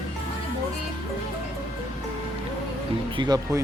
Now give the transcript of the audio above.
이 뒤가 포인트.